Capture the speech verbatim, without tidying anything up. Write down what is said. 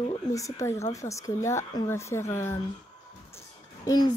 Mais c'est pas grave parce que là, on va faire euh, une.